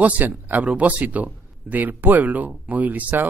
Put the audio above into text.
Negocian a propósito del pueblo movilizado.